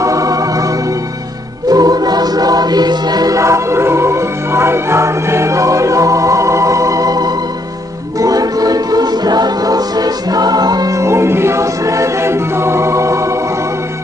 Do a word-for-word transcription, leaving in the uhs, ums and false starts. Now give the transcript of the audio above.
Tú nos lo diste en la cruz, altar de dolor. Muerto en tus brazos está un Dios redentor.